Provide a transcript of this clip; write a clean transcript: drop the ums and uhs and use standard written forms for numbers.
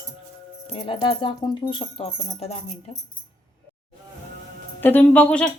तर याला झाकून ठेवू शकतो आपण आता 10 मिनटं. तर तुम्ही बघू शकता.